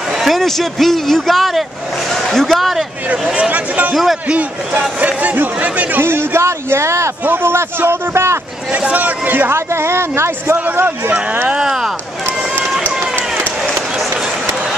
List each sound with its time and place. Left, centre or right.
0.2 s a man's voice: centre
3.3 s a man's voice: right
3.9 s a man's voice: centre
4.3 s speech: right
5.9 s speech: right
7.2 s speech: right
8.8 s a man's voice: right
9.5 s speech: right
11.6 s speech: centre